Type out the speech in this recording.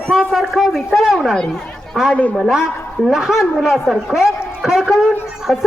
सारखं वितळवणारी आणि मला लहान मुलासारखं खळखळून हस.